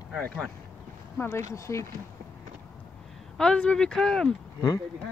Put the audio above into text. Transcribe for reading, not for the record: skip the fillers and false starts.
All right, come on. My legs are shaking. Oh, this is where we come.